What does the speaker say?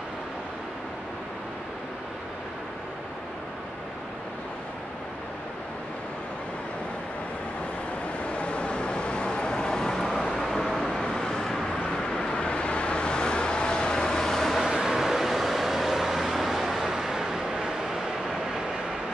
(no speech)